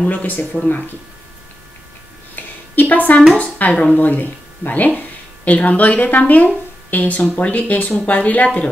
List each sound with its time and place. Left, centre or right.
0.0 s speech: left
2.3 s a sound: left
3.3 s speech: left